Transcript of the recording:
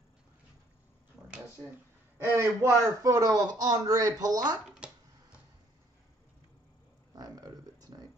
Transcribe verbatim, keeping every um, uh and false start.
And a wire photo of Ondrej Palat. I'm out of it tonight.